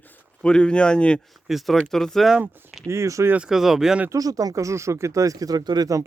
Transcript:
В порівнянні із тракторцем. І що я сказав? Я не то, що там кажу, що китайські трактори там.